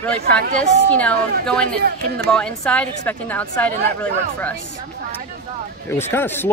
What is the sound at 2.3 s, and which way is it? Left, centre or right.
Speech, centre.